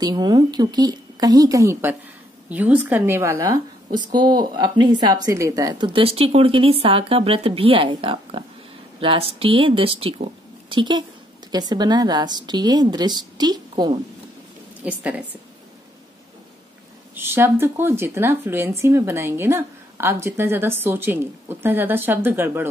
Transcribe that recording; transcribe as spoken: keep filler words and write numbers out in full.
हूं क्योंकि कहीं कहीं पर यूज करने वाला उसको अपने हिसाब से लेता है। तो दृष्टिकोण के लिए सा का व्रत भी आएगा आपका, राष्ट्रीय दृष्टिकोण। ठीक है, तो कैसे बना राष्ट्रीय दृष्टिकोण, इस तरह से। शब्द को जितना फ्लुएंसी में बनाएंगे ना आप, जितना ज्यादा सोचेंगे उतना ज्यादा शब्द गड़बड़।